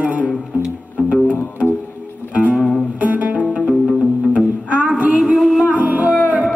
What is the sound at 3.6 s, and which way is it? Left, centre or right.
Music, centre.